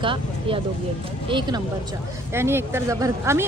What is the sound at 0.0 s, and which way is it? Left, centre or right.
Speech, centre.